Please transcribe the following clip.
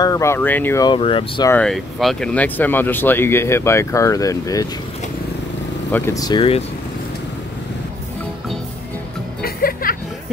About ran you over. I'm sorry. Fucking next time I'll just let you get hit by a car then, bitch. Fucking serious?